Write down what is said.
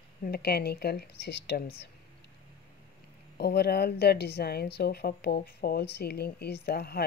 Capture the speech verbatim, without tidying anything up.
Mechanical systems. Overall, the designs of a P O P false ceiling is the high.